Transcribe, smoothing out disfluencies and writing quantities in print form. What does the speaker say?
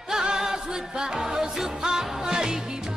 With boughs of holly.